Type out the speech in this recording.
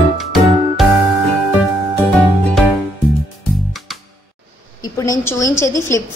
ఇప్పుడు నేను చూపించేది ఫ్లిప్.